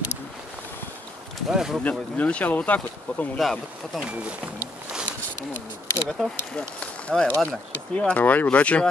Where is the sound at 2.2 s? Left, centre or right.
Left.